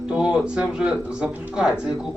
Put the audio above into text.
То це вже запускає, це як.